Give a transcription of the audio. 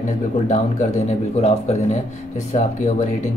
बिल्कुल डाउन कर देने, बिल्कुल ऑफ कर देने हैं, जिससे आपकी ओवर हीटिंग।